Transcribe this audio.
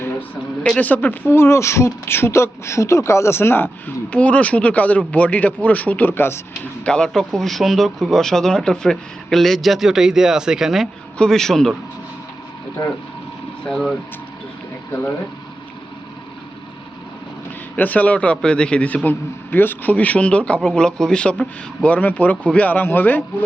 এটা হচ্ছে আপনার পুরো সুতোর কাজ আছে না, পুরো সুতোর কাজের বডিটা পুরো সুতোর কাজ। কালারটা খুবই সুন্দর, খুবই অসাধারণ একটা লেজ জাতীয় একটা দেওয়া আছে এখানে, খুবই সুন্দর। এটা সালোয়ার এক কালারে। এটা স্যালোয়ারটা আপনাকে দেখিয়ে দিচ্ছি। বিয়স খুবই সুন্দর, কাপড়গুলো খুবই সফট, গরমে পরে খুবই আরাম হবে।